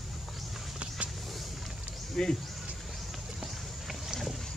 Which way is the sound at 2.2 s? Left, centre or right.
Centre.